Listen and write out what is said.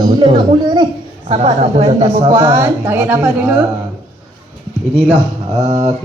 Bila nak mula ni? Sabar tuan-tuan dan puan, tarik nafas dulu. Inilah.